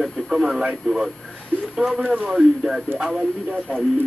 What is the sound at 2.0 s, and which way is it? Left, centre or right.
Speech, right.